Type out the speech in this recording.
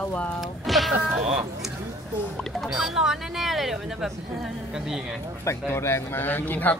ว้าว มันร้อนแน่ๆเลยเดี๋ยวมันจะแบบ ก็ดีไง แต่งตัวแรงมากกินทัก